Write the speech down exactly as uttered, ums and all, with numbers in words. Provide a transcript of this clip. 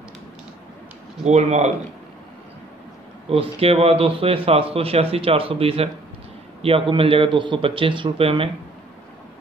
गोलमाल। उसके बाद दोस्तों ये सात सौ छियासी चार सौ बीस है, ये आपको मिल जाएगा दो सौ पच्चीस रुपये में।